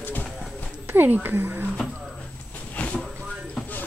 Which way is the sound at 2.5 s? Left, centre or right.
Left.